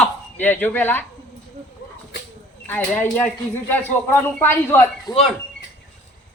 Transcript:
બેજો પેલા. અરે યાર, કીધું કે છોકરાનું પાડી જોત. કોણ?